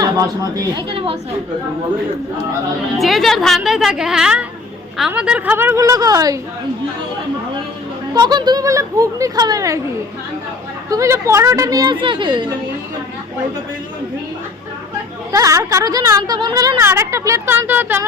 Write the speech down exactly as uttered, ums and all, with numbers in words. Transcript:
বাসমতি। যে যার ধান্দায় থাকে। হ্যাঁ, আমাদের খাবারগুলো কই? কখন তুমি বললে ঘুগনি খাবে নাকি? তুমি যে পরোটা নিয়ে আসছো কি? তা আর কারোর জন্য আনতে মন গেল না? আর একটা প্লেট তো আনতে পারতো। আমরা।